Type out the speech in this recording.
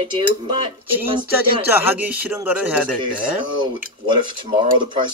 Do, but it must be done. 진짜 진짜 하기 싫은 거를 해야 될 때. Oh, what if tomorrow the price